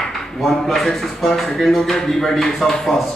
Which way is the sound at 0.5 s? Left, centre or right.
Centre.